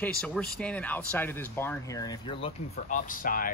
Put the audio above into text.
Okay, so we're standing outside of this barn here, and if you're looking for upside,